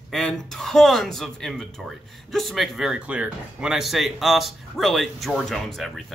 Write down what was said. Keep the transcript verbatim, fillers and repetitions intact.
And tons of inventory. Just to make it very clear, when I say us, really, George owns everything.